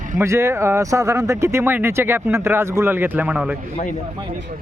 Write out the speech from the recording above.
म्हणजे साधारणतः किती महिन्याच्या गॅप नंतर आज गुलाल घेतलाय म्हणावं लागेल? महिने.